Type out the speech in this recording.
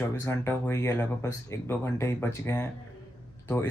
24 घंटा हो ही गया, लगभग बस 1-2 घंटे ही बच गए हैं। तो।